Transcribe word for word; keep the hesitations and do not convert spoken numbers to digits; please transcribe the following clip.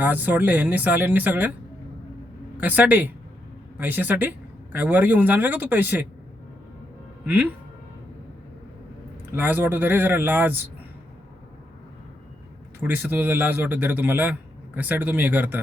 आज सोडले यांनी साल्यांनी सगळ्या. कशासाठी? पैशासाठी? काय वर घेऊन जाणार का तू पैसे? हम्म? लाज वाटू दे रे जरा, लाज थोडीशी तुझं लाज वाटू दे रे तुम्हाला. कशासाठी तुम्ही हे करता?